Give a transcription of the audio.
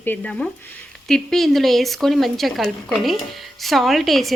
తిప్పేద్దాము. తిప్పి ఇందులో వేసుకొని మంచిగా కలుపుకొని సాల్ట్ వేసే.